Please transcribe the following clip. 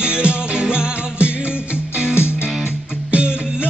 It all around you. Good.